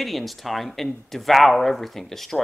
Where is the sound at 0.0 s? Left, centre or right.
Centre.